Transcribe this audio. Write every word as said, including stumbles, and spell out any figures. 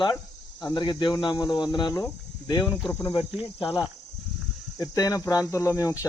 అందరికీ దేవుని నామంలో వందనాలు. దేవుని కృపను బట్టి చాలా ఎత్తైన ప్రాంతంలో మేము.